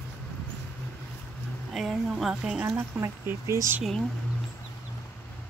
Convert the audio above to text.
Ayan yung aking anak nagpi-fishing.